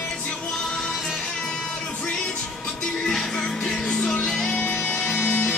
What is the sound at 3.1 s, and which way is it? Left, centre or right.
Music, centre.